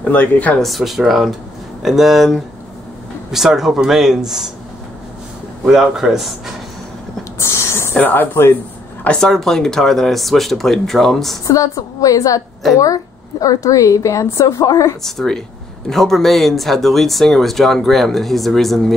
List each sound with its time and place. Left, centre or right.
0.0 s speech: left
0.6 s speech: centre
5.7 s speech: centre
7.3 s speech: left
7.9 s speech: left
9.0 s speech: centre
11.4 s a woman's voice: left
15.0 s speech: centre